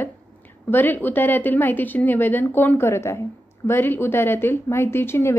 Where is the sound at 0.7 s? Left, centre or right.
Left.